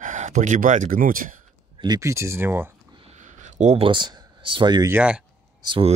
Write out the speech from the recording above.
Прогибать, гнуть, лепить из него образ, свое я, свою.